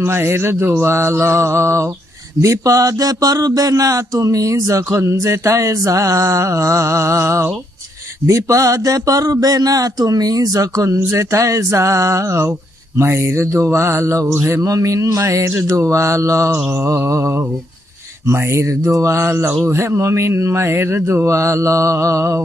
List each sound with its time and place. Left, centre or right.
0.0 s speech: right
18.2 s speech: right